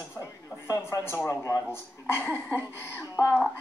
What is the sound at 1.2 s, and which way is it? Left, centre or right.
Speech, left.